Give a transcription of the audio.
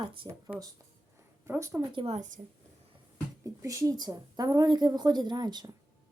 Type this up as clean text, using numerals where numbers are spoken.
Просто. Просто мотивація. Підпишіться. Там ролики виходять раніше.